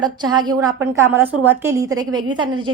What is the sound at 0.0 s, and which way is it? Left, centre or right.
A woman's voice, centre.